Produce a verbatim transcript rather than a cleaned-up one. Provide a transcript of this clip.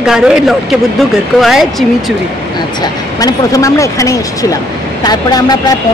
घरे लौट के बुद्धू घर को आए चिमी चूरी। আচ্ছা, মানে প্রথমে আমরা এখানে এসেছিলাম, তারপরে আমরা প্রায়।